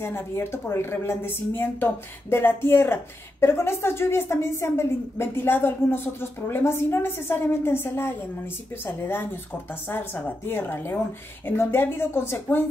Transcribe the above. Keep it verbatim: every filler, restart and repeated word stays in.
Han abierto por el reblandecimiento de la tierra. Pero con estas lluvias también se han ventilado algunos otros problemas, y no necesariamente en Celaya, en municipios aledaños, Cortázar, Salvatierra, León, en donde ha habido consecuencias.